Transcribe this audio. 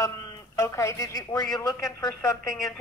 Okay, were you looking for something in